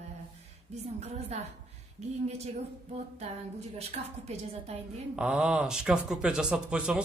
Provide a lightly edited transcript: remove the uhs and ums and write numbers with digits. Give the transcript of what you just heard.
Биздин кыргызда кийим кече көп болот да, анан бул жерге шкаф купе жасатайын деген. Шкаф купе жасатып койсоңуз.